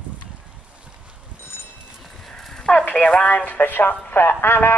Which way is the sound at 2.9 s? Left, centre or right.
Left.